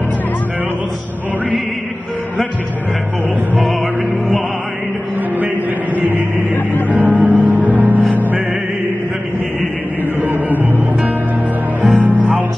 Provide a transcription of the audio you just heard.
Tell the story, let it echo far and wide. Make them hear you, make them hear you. Out.